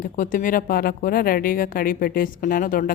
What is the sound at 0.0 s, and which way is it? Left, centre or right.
A woman's voice, left.